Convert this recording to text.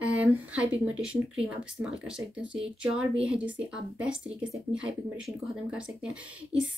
High pigmentation cream आप इस्तेमाल कर सकते हैं। तो ये चार वे हैं जिससे आप बेस्ट तरीके से अपनी हाई पिगमेंटेशन को ख़त्म कर सकते हैं। इस।